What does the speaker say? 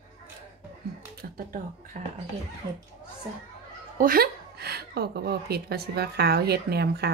เอาแต่ดอกค่ะ เอาเห็ดหุบซะ โอ้ย เว้าก็เว้าผิด ว่าสิว่าขาเอาเห็ดแหนม ขา